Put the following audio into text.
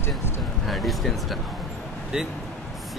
হ্যাঁ, ডিস্টেন্সটা ঠিক।